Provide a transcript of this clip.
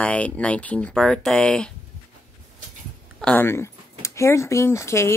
19th birthday. Here's Beanscape.